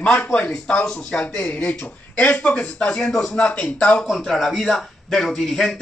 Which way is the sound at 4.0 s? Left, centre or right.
Centre.